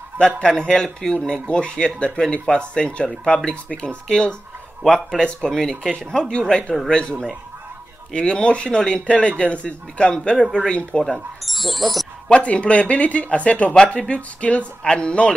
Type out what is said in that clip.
That can help you negotiate the 21st century. Public speaking skills, workplace communication. How do you write a resume? Emotional intelligence has become very, very important. What's employability? A set of attributes, skills, and knowledge.